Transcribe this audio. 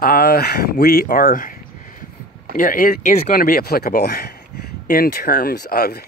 We are, yeah, it is going to be applicable in terms of